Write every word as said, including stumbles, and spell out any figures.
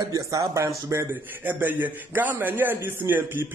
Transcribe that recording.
Deɛ saa aban so bɛyɛ dɛ ɛbɛyɛ Ghana nyɛ N D C ne N P P.